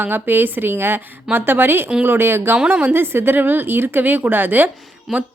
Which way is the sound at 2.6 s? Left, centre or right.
Centre.